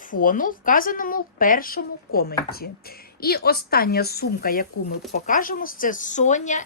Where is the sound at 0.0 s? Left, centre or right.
Left.